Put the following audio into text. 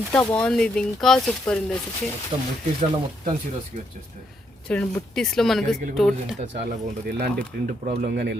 ఎంత బాగుంది ఇది, ఇంకా సూపర్ ఉంది అసలు. మొత్తం బుట్టీస్లలో మొత్తం సిరోస్కి వచ్చేస్తుంది. చూడండి, బుట్టీస్లో మనకు ఎంత చాలా బాగుంటుంది. ఎలాంటి ప్రింట్ ప్రాబ్లం కానీ.